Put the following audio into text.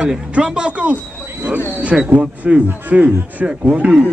Drum vocals. Check 1 2 2. Check 1 2.